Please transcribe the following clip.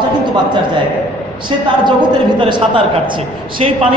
কিন্তু বাচ্চার জায়গায়, সে তার জগতের ভিতরে সাঁতার কাটছে, সেই পানি।